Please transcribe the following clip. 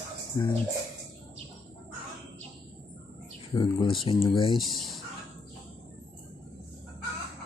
Share ko sa inyo guys.